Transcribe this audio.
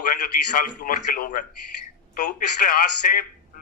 हैं जो 30 साल की उम्र के लोग हैं। तो इस लिहाज से।